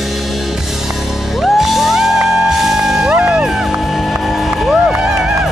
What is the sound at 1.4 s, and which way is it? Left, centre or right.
Music, centre.